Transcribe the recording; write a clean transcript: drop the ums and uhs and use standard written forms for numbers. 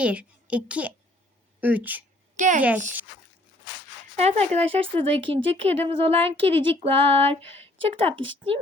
1, 2, 3. Geç. Geç. Evet arkadaşlar, sırada ikinci kedimiz olan kedicik var. Çok tatlış değil mi?